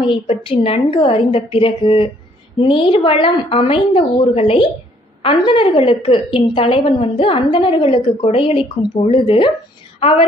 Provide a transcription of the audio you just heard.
பற்றி நன்கு அறிந்த பிறகு நீர்வளம் அமைந்த ஊர்களை அந்தணர்களுக்கு, என் தலைவன் வந்து அந்தணர்களுக்கு கொடையளிக்கும் பொழுது அவர்.